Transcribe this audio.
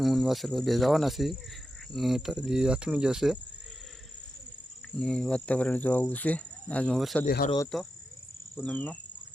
હું વાસરભાઈ બે જવાના છીએ ને અત્યારે હાથમી જશે ને વાતાવરણ જો આવું છે. આજનો વરસાદ સારો હતો પૂનમનો.